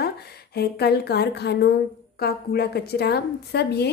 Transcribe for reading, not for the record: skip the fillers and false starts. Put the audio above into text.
है, कल कारखानों का कूड़ा कचरा सब ये।